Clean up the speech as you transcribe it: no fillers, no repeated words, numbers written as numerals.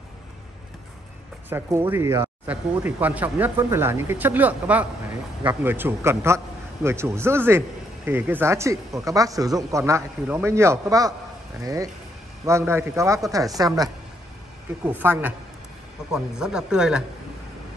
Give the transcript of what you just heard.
Xe cũ thì quan trọng nhất vẫn phải là những cái chất lượng các bác. Đấy, gặp người chủ cẩn thận, người chủ giữ gìn thì cái giá trị của các bác sử dụng còn lại thì nó mới nhiều các bác. Đấy. Vâng, đây thì các bác có thể xem đây, cái củ phanh này nó còn rất là tươi này.